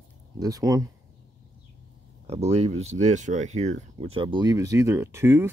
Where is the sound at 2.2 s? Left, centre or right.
Right.